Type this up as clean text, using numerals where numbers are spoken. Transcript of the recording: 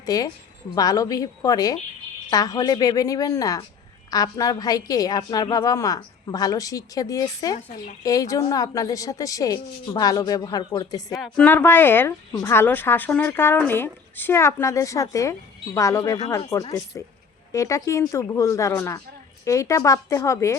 ভালো বিহেভ করে, তাহলে ভেবে নেবেন না আপনার ভাইকে আপনার বাবা মা ভালো শিক্ষা দিয়েছে, এই জন্য আপনাদের সাথে সে ভালো ব্যবহার করতেছে। আপনার ভাইয়ের ভালো শাসনের কারণে সে আপনাদের সাথে ভালো ব্যবহার করতেছে, এটা কিন্তু ভুল ধারণা। এইটা ভাবতে হবে।